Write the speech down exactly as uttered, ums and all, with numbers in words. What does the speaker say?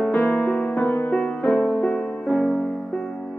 (no speech)